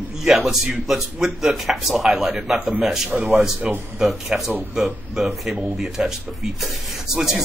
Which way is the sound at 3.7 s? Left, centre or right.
Right.